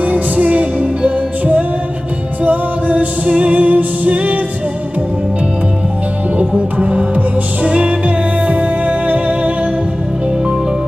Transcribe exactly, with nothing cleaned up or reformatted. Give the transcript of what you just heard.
情感觉，做的是时间，我会陪你失眠。